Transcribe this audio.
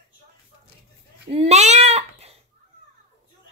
Map.